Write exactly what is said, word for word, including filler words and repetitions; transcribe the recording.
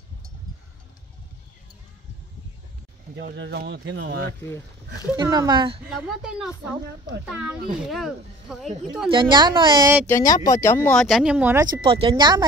Thế nào mà? Cho nhá nó, cho nhá bỏ cho mùa, cho nhá mùa nó chỉ bỏ cho nhá mà.